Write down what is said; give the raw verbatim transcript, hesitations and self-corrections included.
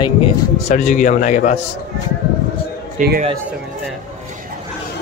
आएंगे सरजू की यमुना के पास। ठीक है गाइस, तो मिलते हैं।